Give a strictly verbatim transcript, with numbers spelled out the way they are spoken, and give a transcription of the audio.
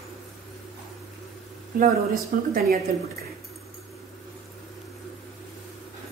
நல்லா ஒரு ஒரு ஸ்பூனுக்கு தனியாத்தூள் போட்டுக்கிறேன்.